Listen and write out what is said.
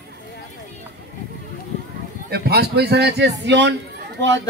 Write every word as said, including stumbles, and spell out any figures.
First পজিশনে আছে সিয়ন উপাধ্যায়।